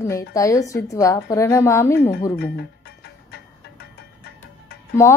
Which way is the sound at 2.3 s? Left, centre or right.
Left.